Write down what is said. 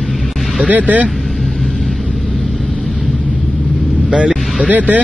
Vedete? Belli, vedete?